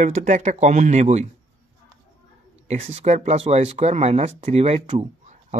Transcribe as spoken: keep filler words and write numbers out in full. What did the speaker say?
এর ভিতরটা একটা common নেবই X square plus Y square minus three by two।